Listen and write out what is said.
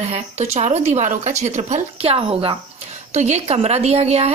है, तो चारों दीवारों का क्षेत्रफल क्या होगा। तो ये कमरा दिया गया है।